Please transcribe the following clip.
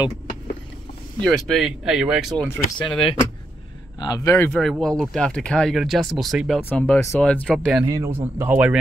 USB, AUX all in through the center there. Very, very well looked after car. You've got adjustable seat belts on both sides, drop down handles on the whole way around.